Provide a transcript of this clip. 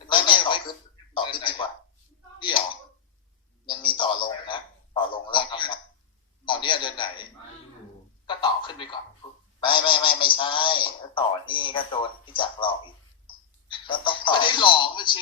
ไม่ไม่ต่อขึ้นต่อขึ้นดีกว่า นี่เหรอ ยังมีต่อลงนะต่อลงเริ่มทำงาน ตอนนี้เดือนไหน ก็ต่อขึ้นไปก่อน ไม่ไม่ไม่ไม่ใช่ถ้าต่อนี่ก็โดนพี่จักรหลอกอีกก็ต้องต่อ ไม่ได้หลอกมันเช